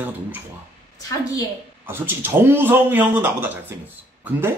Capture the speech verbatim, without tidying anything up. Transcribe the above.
내가 너무 좋아. 자기애. 아, 솔직히 정우성 형은 나보다 잘생겼어. 근데?